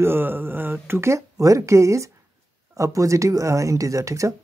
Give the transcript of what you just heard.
2k, where k is a positive integer, ठिक छ।